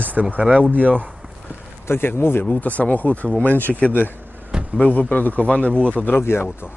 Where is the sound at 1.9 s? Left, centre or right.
Left.